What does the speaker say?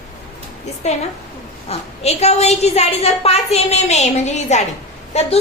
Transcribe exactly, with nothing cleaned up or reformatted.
दिसतंय ना? हा. एका वहीची जाडी जर पाच एम एम आहे, म्हणजे ही जाडी, तर.